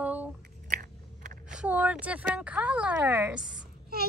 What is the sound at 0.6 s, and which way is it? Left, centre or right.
Chewing, right.